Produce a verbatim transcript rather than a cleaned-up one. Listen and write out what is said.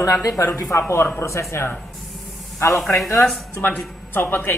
Nanti baru divapor prosesnya. Kalau crankcase cuma dicopot kayak